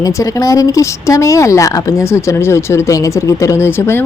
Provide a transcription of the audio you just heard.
ചിരക്കണ കാര്യം എനിക്ക് ഇഷ്ടമേ അല്ല. അപ്പം ഞാൻ സുച്ചനോട് ചോദിച്ചു, ഒരു തേങ്ങ ചിരക്കി തരുമെന്ന് ചോദിച്ചപ്പോൾ.